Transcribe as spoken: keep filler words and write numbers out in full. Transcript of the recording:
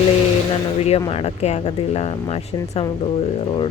ನಾನು ವಿಡಿಯೋ ಮಾಡೋಕ್ಕೆ ಆಗೋದಿಲ್ಲ, machine sound, road.